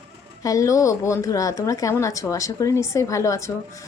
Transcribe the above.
Hello বন্ধুরা, তোমরা কেমন আছো? আশা করি নিশ্চয়ই ভালো আছো।